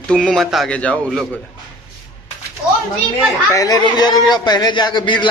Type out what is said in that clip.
तुम मत आगे जाओ, उन लोग पहले रुक जाओ, रुक जाओ, पहले जाके बीर।